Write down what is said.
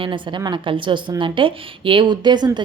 సరే మనకు కలిసి వస్తుందంటే ఏ ఉద్దేశంతో.